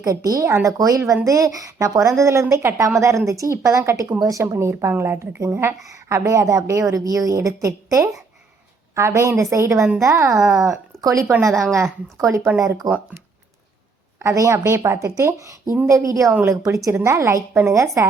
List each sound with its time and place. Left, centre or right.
0.0 s a woman's voice: right
5.8 s a woman's voice: right
11.4 s a woman's voice: centre
12.8 s a woman's voice: right
14.2 s a woman's voice: right